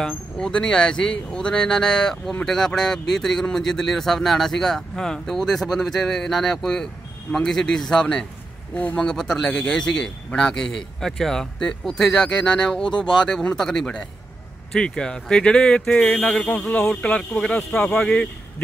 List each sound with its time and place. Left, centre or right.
0.0 s speech: centre
9.0 s speech: centre